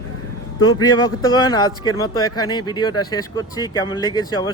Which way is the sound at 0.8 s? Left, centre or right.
Centre.